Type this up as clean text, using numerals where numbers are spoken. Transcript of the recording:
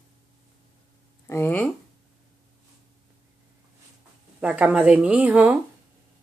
¿Eh? La cama de mi hijo.